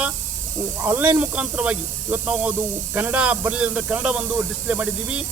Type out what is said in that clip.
Online ಮುಖಾಂತರವಾಗಿ ಇವತ್ತು ನಾವು ಅದು ಕನ್ನಡ ಬರಲಿಲ್ಲ ಅಂದರೆ ಕನ್ನಡ ಒಂದು ಡಿಸ್ಪ್ಲೇ ಮಾಡಿದ್ದೀವಿ.